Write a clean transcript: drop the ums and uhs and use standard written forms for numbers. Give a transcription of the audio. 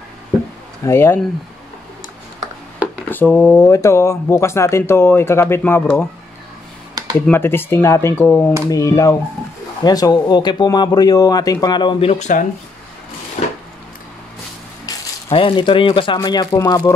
Ayan. So ito, bukas natin to ikakabit mga bro. Matitesting natin kung umiilaw. Ayan, so okay po mga bro yung ating pangalawang binuksan. Ayan, ito rin yung kasama niya po mga bro.